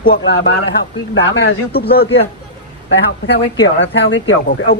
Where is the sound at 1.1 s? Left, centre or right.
Left.